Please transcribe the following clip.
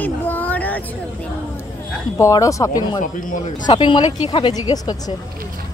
বড় shopping mall. বড় shopping mall. Shopping মলে কি খাবে জিজ্ঞেস করছে।